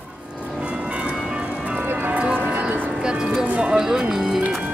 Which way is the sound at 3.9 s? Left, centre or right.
Centre.